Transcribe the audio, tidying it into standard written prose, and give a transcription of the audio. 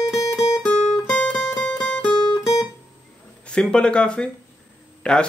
Simple है काफ़ी। Taps.